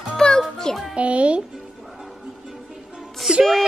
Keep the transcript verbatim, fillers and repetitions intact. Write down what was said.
Pootje. één, twee.